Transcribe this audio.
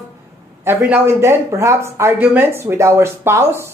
every now and then perhaps arguments with our spouse.